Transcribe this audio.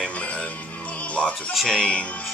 And lots of change.